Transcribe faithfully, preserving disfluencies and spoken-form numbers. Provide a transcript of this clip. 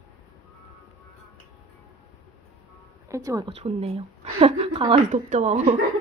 일찍 오니까 좋네요. 강아지 독점하고.